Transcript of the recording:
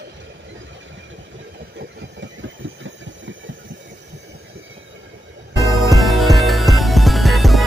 (no speech)